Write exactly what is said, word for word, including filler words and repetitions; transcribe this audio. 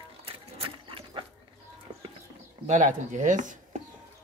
بلعت الجهاز.